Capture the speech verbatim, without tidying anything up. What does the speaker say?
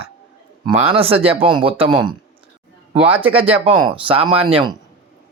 మానస జపం ఉత్తమం. వాచిక జపం సామాన్యం.